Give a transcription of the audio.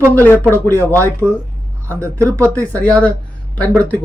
திருப்பங்கள் ஏற்படக்கூடிய வாய்ப்பு. அந்த திருப்பத்தை சரியாக பயன்படுத்தி.